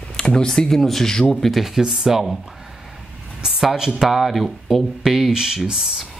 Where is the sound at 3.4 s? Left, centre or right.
Centre.